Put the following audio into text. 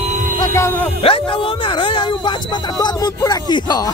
Eita, o Homem-Aranha e o Batman, tá todo mundo por aqui, ó.